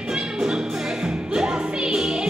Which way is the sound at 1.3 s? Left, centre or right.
Centre.